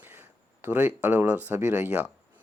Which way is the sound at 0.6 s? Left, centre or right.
Right.